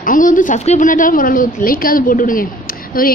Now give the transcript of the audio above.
அவங்க வந்து சப்ஸ்கிரைப் பண்ணாட்டாலும் பரவாயில்ல, லைக்காவது போட்டு விடுங்க. ஒரு.